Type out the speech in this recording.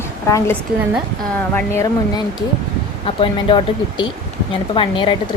Rank ലിസ്റ്റിൽ നിന്ന് 1 year മുന്നേ എനിക്ക് അപ്പോയിൻമെൻറ്റ് ഓർഡർ കിട്ടി. ഞാനിപ്പോൾ 1 ഇയറായിട്ട്.